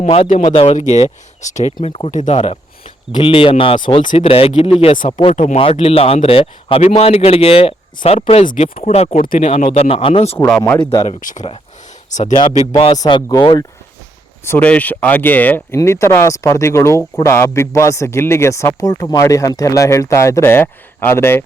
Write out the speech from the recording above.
ಮಾಧ್ಯಮದವರಿಗೆ statement ಕೊಟ್ಟಿದ್ದಾರೆ. ಗಿಲ್ಲಿಯನ್ನು ಸೋಲಿಸಿದ್ರೆ, ಗಿಲ್ಲಿಗೆ support ಮಾಡಲಿಲ್ಲ ಅಂದರೆ ಅಭಿಮಾನಿಗಳಿಗೆ ಸರ್ಪ್ರೈಸ್ ಗಿಫ್ಟ್ ಕೂಡ ಕೊಡ್ತೀನಿ ಅನ್ನೋದನ್ನು ಅನೌನ್ಸ್ ಕೂಡ ಮಾಡಿದ್ದಾರೆ ವೀಕ್ಷಕರೇ. ಸದ್ಯ big boss gold Suresh ಹಾಗೆ ಇನ್ನಿತರ ಸ್ಪರ್ಧಿಗಳು ಕೂಡ ಬಿಗ್ ಬಾಸ್ ಗಿಲ್ಲಿಗೆ ಸಪೋರ್ಟ್ ಮಾಡಿ ಅಂತೆಲ್ಲ ಹೇಳ್ತಾ ಇದ್ರೆ, ಆದರೆ.